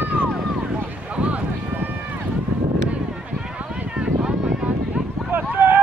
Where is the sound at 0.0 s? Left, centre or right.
Right.